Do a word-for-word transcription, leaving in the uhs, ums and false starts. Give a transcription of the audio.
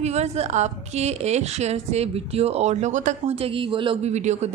Viewers, आपके एक share से वीडियो और लोगों तक पहुंचेगी, वो लोग भी वीडियो को।